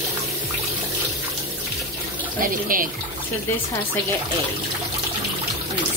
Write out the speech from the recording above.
That is egg. So this has like an egg.